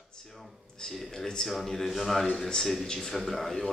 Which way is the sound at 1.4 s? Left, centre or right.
Centre.